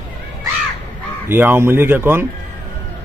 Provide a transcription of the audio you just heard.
এই আওয়ামী লীগ এখন।